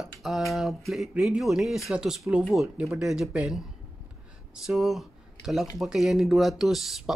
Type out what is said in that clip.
Radio ni 110 volt daripada Japan. So kalau aku pakai yang ni 240.